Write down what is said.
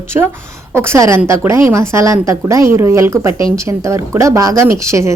ఒకసారి అంతా కూడా ఈ మసాలా అంతా కూడా ఈ రొయ్యలకు పట్టించేంత వరకు కూడా బాగా మిక్స్.